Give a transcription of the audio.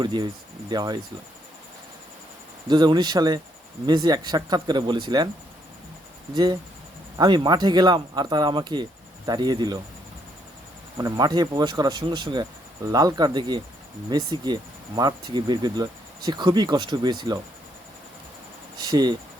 দিয়ে দেওয়া হয়েছিল। 2019 সালে মেসি এক সাক্ষাৎকারে বলেছিলেন যে আমি মাঠে গেলাম আর তারা আমাকে তাড়িয়ে দিল। মানে মাঠে প্রবেশ করার সঙ্গে সঙ্গে লাল কার্ড দেখে মেসিকে মাঠ থেকে বের করে দিল। সে খুবই কষ্ট পেয়েছিল। সে।